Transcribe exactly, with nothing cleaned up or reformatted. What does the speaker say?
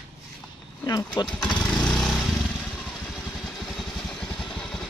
Nyangkut.